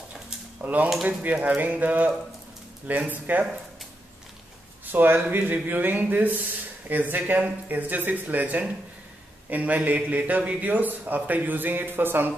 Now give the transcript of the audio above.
Along with, we are having the lens cap. So I'll be reviewing this SJCAM SJ6 Legend in my later videos after using it for some